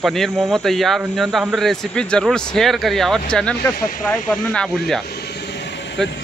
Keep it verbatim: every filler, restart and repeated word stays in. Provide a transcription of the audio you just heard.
पनीर मोमो तैयार होने तो हमने रेसिपी जरूर शेयर करिए और चैनल का सब्सक्राइब करना ना भूलिया। तो।